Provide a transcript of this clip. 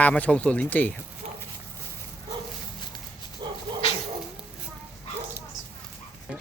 ามาชมสวนลิ้นจี่ครับ